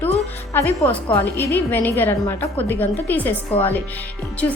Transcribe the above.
అవి పోసుకోవాలి. ఇది వెనిగర్ అనమాట, కొద్దిగంత తీసేసుకోవాలి.